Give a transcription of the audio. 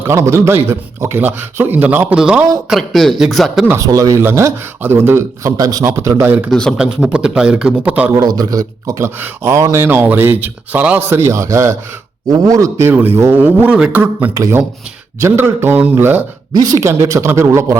அதுக்கான பதில் தான் இது. ஓகேங்களா? ஸோ இந்த 40 தான் கரெக்டு எக்ஸாக்ட்னு நான் சொல்லவே இல்லைங்க. அது வந்து சம்டைம்ஸ் 42 இருக்குது, சம்டைம்ஸ் 38 இருக்குது, 36 கூட வந்திருக்குது. ஓகேங்களா? On and average சராசரியாக ஒவ்வொரு தேர்வுலையும் ஒவ்வொரு ரெக்ரூட்மெண்ட்லையும் ஜென்ரல் டர்னில் பிசி கேண்டிடேட்ஸ் எத்தனை பேர் உள்ள போகிறாங்க?